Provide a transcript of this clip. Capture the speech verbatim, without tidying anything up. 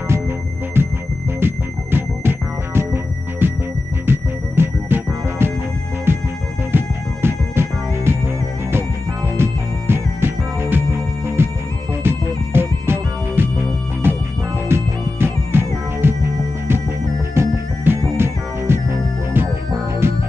(no speech)